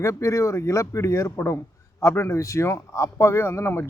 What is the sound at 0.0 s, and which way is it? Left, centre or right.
A man's voice, left.